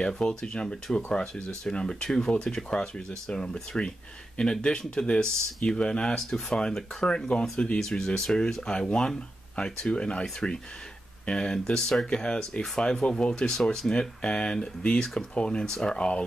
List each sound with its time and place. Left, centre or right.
0.0 s speech: left
11.2 s speech: left
13.3 s speech: centre